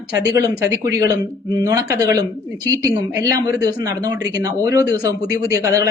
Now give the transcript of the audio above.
ചതികളും ചതിക്കുഴികളും നുണക്കഥകളും ചീറ്റിങ്ങും എല്ലാം ഒരു ദിവസം നടന്നുകൊണ്ടിരിക്കുന്ന, ഓരോ ദിവസവും പുതിയ പുതിയ കഥകൾ.